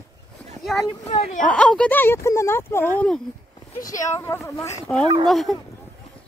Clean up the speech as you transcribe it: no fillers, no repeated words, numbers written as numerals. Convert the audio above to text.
Yani böyle ya. Aa, o kadar yakından atma oğlum. Bir şey olmaz ona. Allah.